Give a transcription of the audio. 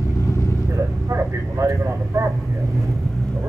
There's a ton of people not even on the property yet. So we're